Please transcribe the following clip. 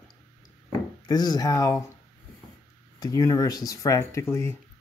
This is how the universe is fractally